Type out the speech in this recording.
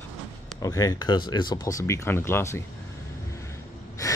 Okay, because it's supposed to be kind of glossy.